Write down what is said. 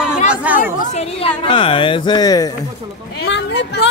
Gran polvo sería. Ah, ese. Mamú.